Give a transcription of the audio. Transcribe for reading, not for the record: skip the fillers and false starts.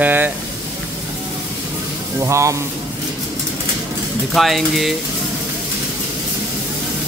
है वो हम दिखाएंगे।